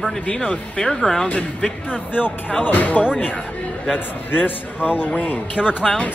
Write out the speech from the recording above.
Bernardino Fairgrounds in Victorville, California. That's this Halloween. Killer Klowns.